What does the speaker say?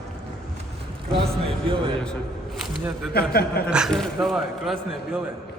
Красные, белые. Нет, это... Давай, красные, белые.